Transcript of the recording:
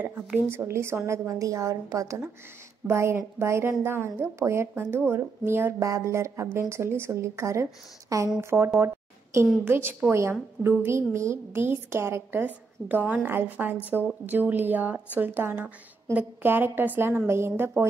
அப்படின்னு சொல்லி சொன்னது வந்து யாருன்னு பார்த்தோன்னா பைரன். பைரன் தான் வந்து பொயட் வந்து ஒரு மியர் பேப்லர் அப்படின்னு சொல்லியிருக்காரு. And for in which poem do we meet these characters? Don Alfonso, Julia, Sultana. இந்த கேரக்டர்ஸ்லாம் நம்ம எந்த போயம்